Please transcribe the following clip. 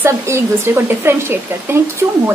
सब एक दूसरे को डिफ्रेंशिएट करते हैं, क्यों।